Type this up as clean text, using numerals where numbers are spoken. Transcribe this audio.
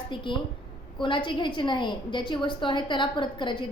असते की कोणाची घ्यायची नाही, ज्याची वस्तू आहे त्याला परत करायची.